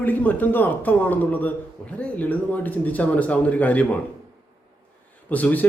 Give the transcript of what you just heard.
വിളിക്ക് മറ്റെന്തോ അർത്ഥമാണെന്നുള്ളത് വളരെ ലളിതമായിട്ട് ചിന്തിച്ചാൽ മനസ്സിലാവുന്നൊരു കാര്യമാണ്. അപ്പോൾ.